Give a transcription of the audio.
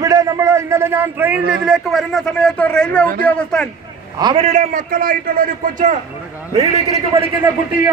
ഇവിടെ നമ്മൾ ഇന്നലെ ഞാൻ ട്രെയിനിൽ ഇതിലേക്ക് വരുന്ന സമയത്ത് റെയിൽവേ ഉദ്യോഗസ്ഥൻ അവരുടെ മക്കളായിട്ടുള്ള ഒരു കൊച്ച് പ്രീ ഡിഗ്രിക്ക് പഠിക്കുന്ന കുട്ടി.